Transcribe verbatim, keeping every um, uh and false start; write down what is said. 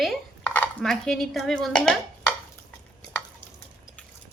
মাখিয়ে নিতে হবে বন্ধুরা।